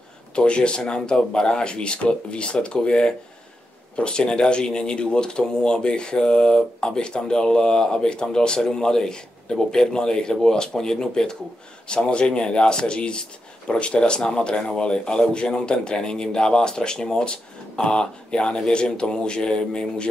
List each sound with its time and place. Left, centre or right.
0.4 s speech: centre